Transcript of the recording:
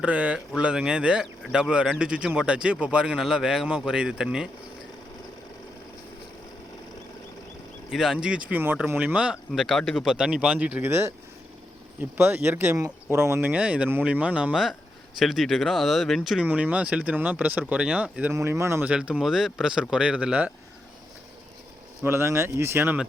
Motor உள்ளதுங்க. இது double ரெண்டு சுவிட்சும் போட்டாச்சு. இப்போ பாருங்கள், நல்லா வேகமாக குறையுது தண்ணி. இது 5 HP motor மூலிமா இந்த காட்டுக்கு இப்போ தண்ணி பாஞ்சிட்டு இருக்குது. இப்போ இயற்கை உரம் வந்துங்க இதன் மூலிமா நாம் செலுத்திகிட்டு இருக்கிறோம். அதாவது வெஞ்சுரி மூலிமா செலுத்தினோம்னா ப்ரெஷர் குறையும். இதன் மூலிமா நம்ம செலுத்தும் போது ப்ரெஷர் குறையிறதில்ல. இவ்வளோதாங்க ஈஸியான மெத்தட்.